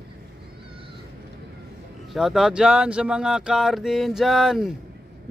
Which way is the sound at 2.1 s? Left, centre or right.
Centre.